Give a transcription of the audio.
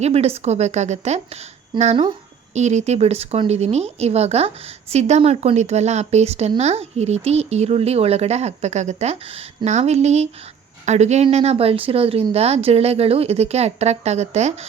ಬಿಡಿಸ್ಕೋಬೇಕಾಗತ್ತೆ. ನಾನು ಈ ರೀತಿ ಬಿಡಿಸ್ಕೊಂಡಿದ್ದೀನಿ. ಇವಾಗ ಸಿದ್ಧ ಮಾಡ್ಕೊಂಡಿದ್ವಲ್ಲ ಆ ಪೇಸ್ಟನ್ನು ಈ ರೀತಿ ಈರುಳ್ಳಿ ಒಳಗಡೆ ಹಾಕಬೇಕಾಗತ್ತೆ. ನಾವಿಲ್ಲಿ ಅಡುಗೆ ಎಣ್ಣೆನ ಬಳಸಿರೋದ್ರಿಂದ ಜಿರಳೆಗಳು ಇದಕ್ಕೆ ಅಟ್ರ್ಯಾಕ್ಟ್ ಆಗುತ್ತೆ.